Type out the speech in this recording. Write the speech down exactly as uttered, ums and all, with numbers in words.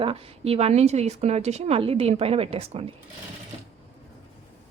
ఈ one inch తీసుకుని వచ్చేసి మళ్ళీ దీనిపైన పెట్టేసుకోండి.